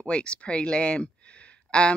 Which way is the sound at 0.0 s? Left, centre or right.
Left.